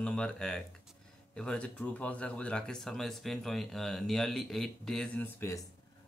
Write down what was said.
Number 1। এবার হচ্ছে true false দেখাবো যে Rakesh Sharma spend nearly 8 days in space.